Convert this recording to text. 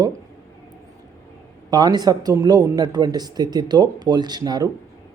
బానిసత్వంలో ఉన్నటువంటి స్థితితో పోల్చినారు.